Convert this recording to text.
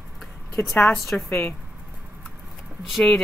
Catastrophe. Jaded.